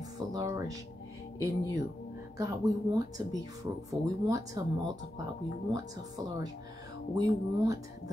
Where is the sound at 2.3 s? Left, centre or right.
Centre.